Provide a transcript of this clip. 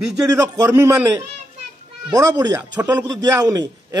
ବିଜେଡ଼ିର କର୍ମୀମାନେ ବଡ଼ ବଡ଼ିଆ, ଛୋଟ ଲୋକ ତ ଦିଆ ହେଉନି।